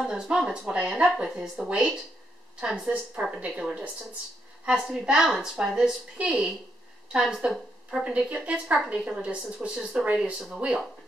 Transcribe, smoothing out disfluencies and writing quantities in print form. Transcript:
Those moments, what I end up with is the weight times this perpendicular distance has to be balanced by this P times its perpendicular distance, which is the radius of the wheel.